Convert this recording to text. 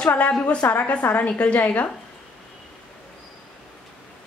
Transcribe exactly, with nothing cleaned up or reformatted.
वाला है अभी वो सारा का सारा निकल जाएगा।